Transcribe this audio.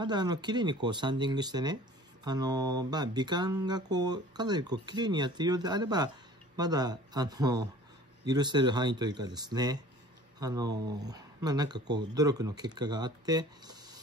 まだ綺麗にこうサンディングしてね、まあ、美観がこう、かなりこう綺麗にやっているようであれば、まだ、許せる範囲というかですね、まあ、なんかこう、努力の結果があって、